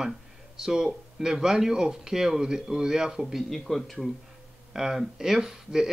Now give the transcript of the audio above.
So the value of k will therefore be equal to f, the